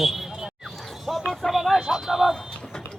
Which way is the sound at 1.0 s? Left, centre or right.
Centre.